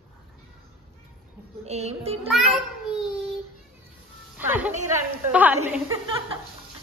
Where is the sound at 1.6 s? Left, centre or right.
Right.